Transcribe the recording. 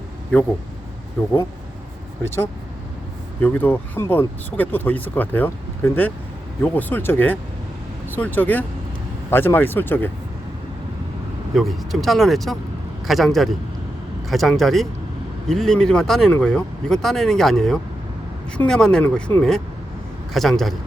요거 그렇죠? 여기도 한번 속에 또 더 있을 것 같아요. 그런데 요거 쏠 적에 마지막에 쏠 적에 여기 좀 잘라냈죠? 가장자리 1, 2mm만 따내는 거예요. 이건 따내는 게 아니에요. 흉내만 내는 거예요. 흉내. 가장자리.